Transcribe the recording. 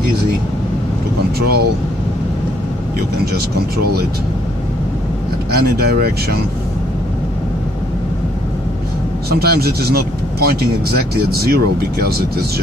Easy to control. You can just control it at any direction. Sometimes it is not pointing exactly at zero because it is